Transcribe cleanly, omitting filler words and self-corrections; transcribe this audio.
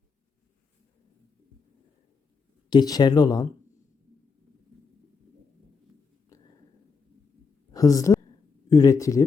Geçerli olan hızlı üretilip.